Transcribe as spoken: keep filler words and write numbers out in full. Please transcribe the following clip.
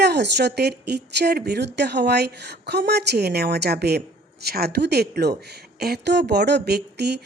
হজরতের ইচ্ছার বিরুদ্ধে হওয়ায় ক্ষমা চেয়ে নেওয়া যাবে। সাধু দেখল, এত বড় ব্যক্তি।